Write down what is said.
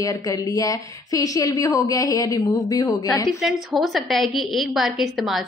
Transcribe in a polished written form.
Hair कर लिया है, फेशियल भी हो गया, हेयर रिमूव भी हो गया। साथ ही फ्रेंड्स हो सकता है कि एक बार के इस्तेमाल।